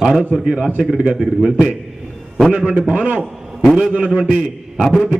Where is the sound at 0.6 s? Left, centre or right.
Right; by 1.7 s centre.